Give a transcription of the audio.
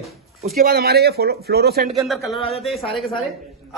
उसके बाद हमारे ये फ्लोरोसेंट के अंदर कलर आ जाते हैं सारे के सारे।